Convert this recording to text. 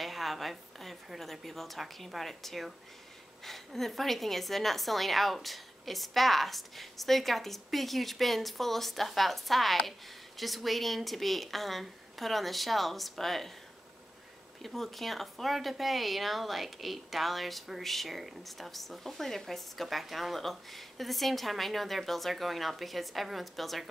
I have. I've heard other people talking about it too. And the funny thing is they're not selling out as fast. So they've got these big, huge bins full of stuff outside just waiting to be put on the shelves, but people can't afford to pay, you know, like $8 for a shirt and stuff. So hopefully their prices go back down a little. At the same time, I know their bills are going up because everyone's bills are